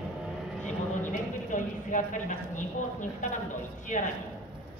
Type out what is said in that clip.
地元2年ぶりの入りがかかります。2コースに2番の一柳。